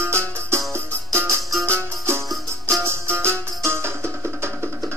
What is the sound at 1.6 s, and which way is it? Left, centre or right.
Music, right.